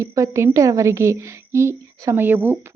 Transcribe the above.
28ರವರೆಗೆ ಈ ಸಮಯವು.